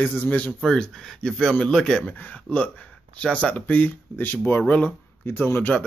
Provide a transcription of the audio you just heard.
This mission first. You feel me? Look at me. Look, shouts out to P. This your boy Rilla. He told me to drop